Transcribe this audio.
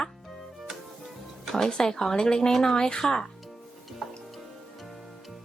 เอาไว้ใส่ของเล็กๆน้อยๆค่ะ